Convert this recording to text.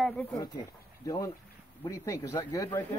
Okay, Dylan, what do you think? Is that good right there?